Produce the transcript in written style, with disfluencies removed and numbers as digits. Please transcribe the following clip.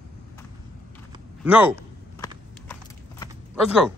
No. Let's go.